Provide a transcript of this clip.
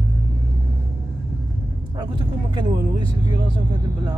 أنا قلت لكم ما كان والو، غير circulation كانت مبلعه.